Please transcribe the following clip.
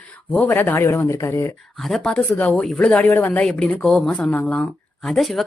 ஓவரா தாடியோட வந்திருக்காரு. அதை பார்த்து சுதாவோ இவ்வளவு தாடியோட வந்தா எப்படின்னு கோவமா சொன்னாங்களாம். அதை.